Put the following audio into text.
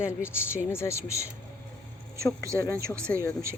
Güzel bir çiçeğimiz açmış. Çok güzel, ben çok seviyordum.